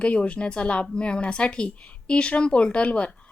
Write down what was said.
योजनेचा लाभ मिळवण्यासाठी ई श्रम पोर्टलवर.